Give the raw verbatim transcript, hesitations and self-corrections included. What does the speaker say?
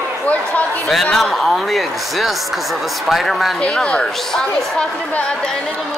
We're talking about Venom only exists because of the Spider-Man universe. Caleb, I was talking about at the end of the movie.